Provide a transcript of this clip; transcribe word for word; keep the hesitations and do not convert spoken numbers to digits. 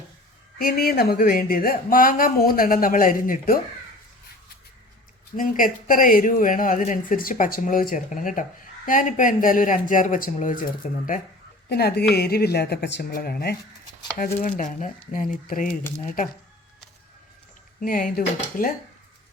ഇനി നമുക്ക് വേണ്ടിയത് മാങ്ങ മൂന്നെണ്ണം നമ്മൾ അരിഞ്ഞിട്ടു. നിങ്ങൾക്ക് എത്ര എരിവ് വേണോ അതിനനുസരിച്ച് പച്ചമുളക് ചേർക്കണം കേട്ടോ. ഞാനിപ്പോൾ എന്തായാലും ഒരു അഞ്ചാറ് പച്ചമുളക് ചേർക്കുന്നുണ്ട്. ഇതിനധികം എരിവില്ലാത്ത പച്ചമുളകാണേ, അതുകൊണ്ടാണ് ഞാൻ ഇത്രയും ഇടുന്നത് കേട്ടോ. ഇനി അതിന്റെ കൂട്ടത്തിൽ.